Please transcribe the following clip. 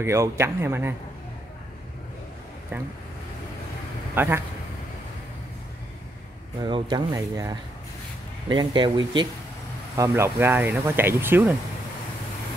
Vario trắng em anh ha, trắng SH. Vario trắng này nó dán treo nguyên chiếc, hôm lột ra thì nó có chạy chút xíu thôi.